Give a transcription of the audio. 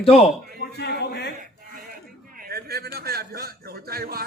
โจ้ เห็นเพไม่ต้องขยับเยอะ เดี๋ยวใจวาย